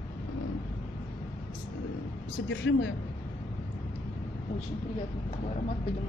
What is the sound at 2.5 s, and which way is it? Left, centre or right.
Speech, left.